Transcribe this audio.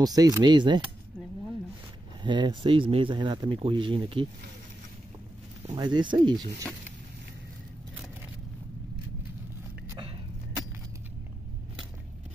Uns 6 meses, né? Não é um ano, não. É, 6 meses a Renata me corrigindo aqui. Mas é isso aí, gente.